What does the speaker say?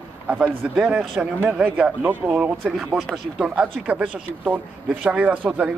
אבל זה דרך שאני אומר, רגע, לא רוצה לכבוש את השלטון, עד שיכבש השלטון ואפשר יהיה לעשות זה, אני.